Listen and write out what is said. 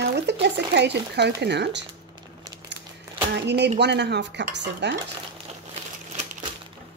Now with the desiccated coconut, you need 1.5 cups of that.